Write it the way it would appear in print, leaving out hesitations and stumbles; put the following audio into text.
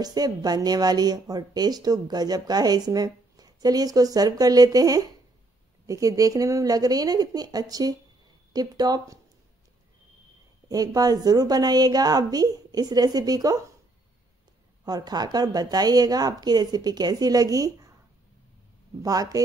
से बनने वाली है और टेस्ट तो गजब का है इसमें। चलिए इसको सर्व कर लेते हैं। देखिए देखने में लग रही है ना कितनी अच्छी टिप टॉप। एक बार ज़रूर बनाइएगा आप भी इस रेसिपी को और खाकर बताइएगा आपकी रेसिपी कैसी लगी। वाकई।